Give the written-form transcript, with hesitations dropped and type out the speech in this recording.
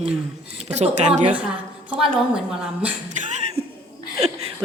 ประสบการณ์เยอะ ตกรอบนะคะ เพราะว่าร้องเหมือนหมอลำ